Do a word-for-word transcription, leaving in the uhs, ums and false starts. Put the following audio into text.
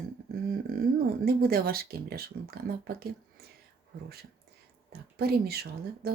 Ну, не буде важким для шлунка, навпаки, хорошим. Так, перемішали до.